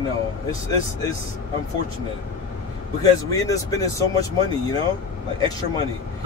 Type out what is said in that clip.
No, it's unfortunate because we end up spending so much money, you know, like extra money.